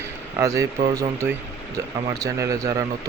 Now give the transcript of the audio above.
আজ এই পর্যন্তই। আমার চ্যানেলে যারা নতুন।